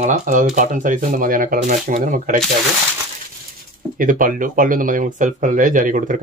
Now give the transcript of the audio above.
அதாவது காட்டன் சாரீஸ் இந்த மாதிரியான கலர் மேட்சிங் வந்து நமக்கு கிடைக்காது. இது பல்லு. பல்லு இந்த மாதிரி உங்களுக்கு செல்ஃப் கலர்லேயே ஜரி கொடுத்துருக்காங்க.